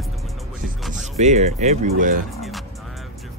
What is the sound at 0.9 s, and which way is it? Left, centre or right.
Speech, right.